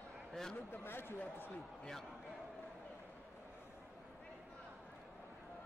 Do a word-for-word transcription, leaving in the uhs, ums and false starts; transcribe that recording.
Yeah. You look the match, you want to sleep. Yeah.